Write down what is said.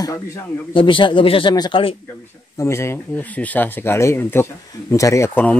Nggak bisa, nggak bisa. Nggak bisa, nggak bisa sama sekali. Nggak bisa. Nggak bisa. Susah sekali untuk mencari ekonomi.